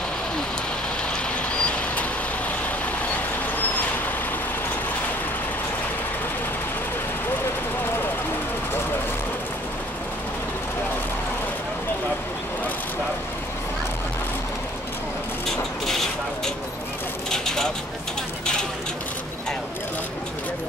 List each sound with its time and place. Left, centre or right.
1.5 s vehicle: centre